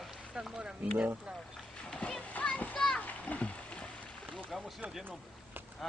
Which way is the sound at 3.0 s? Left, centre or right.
Left.